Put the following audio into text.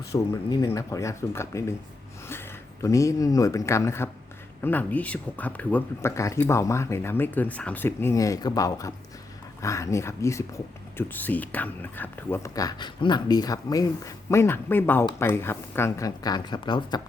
ซูมนิดนึงนะขออนุญาตซูมกลับนิดนึง ตัวนี้หน่วยเป็นกรัมนะครับ น้ำหนัก 26 ครับ ถือว่าเป็นปากกาที่เบามากเลยนะ ไม่เกิน 30 นี่ไงก็เบาครับ นี่ครับ 26.4 กรัมนะครับ ถือว่าปากกาน้ำหนักดีครับ ไม่หนักไม่เบาไปครับ กลางกลางกลางครับ แล้วจับ